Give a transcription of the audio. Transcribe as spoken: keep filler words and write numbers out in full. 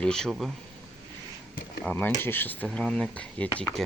Увеличив би. А менший шестигранник я тільки.